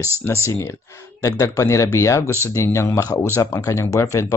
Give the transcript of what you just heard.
Na si Neil. Dagdag pa ni Rabiya, gusto din niyang makausap ang kanyang boyfriend.